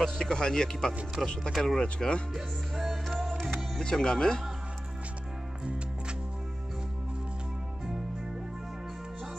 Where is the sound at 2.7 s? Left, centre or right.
Centre.